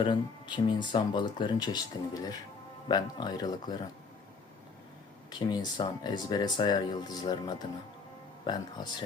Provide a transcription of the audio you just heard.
Kimi insan balıkların çeşidini bilir, ben ayrılıkların. Kimi insan ezbere sayar yıldızların adını, ben hasret.